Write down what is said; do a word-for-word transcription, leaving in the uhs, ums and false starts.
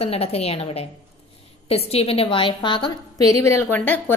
നടക്കുകയാണ് അവിടെ. ടെസ്റ്റ് ട്യൂബിന്റെ വായ്ഭാഗം പെരുവിരൽ കൊണ്ട്.